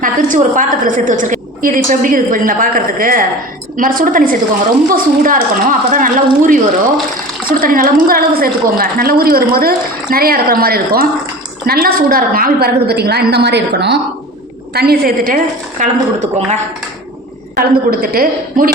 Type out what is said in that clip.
நான் பிரித்து ஒரு பாத்திரத்தில் சேர்த்து வச்சுருக்கேன். இது இப்போ எப்படி இருக்கு பார்த்தீங்களா பார்க்குறதுக்கு? இந்த மாதிரி சுடு தண்ணி சேர்த்துக்கோங்க. ரொம்ப சூடாக இருக்கணும், அப்போ தான் நல்லா ஊறி வரும். சுடு தண்ணி நல்லா முங்குற அளவுக்கு சேர்த்துக்கோங்க. நல்லா ஊறி வரும்போது நிறையா இருக்கிற மாதிரி இருக்கும். நல்லா சூடாக இருக்கும். ஆவி பறக்குது பார்த்தீங்களா? இந்த மாதிரி இருக்கணும். தண்ணியை சேர்த்துட்டு கலந்து கொடுத்துக்கோங்க. கலந்து கொடுத்துட்டு மூடி.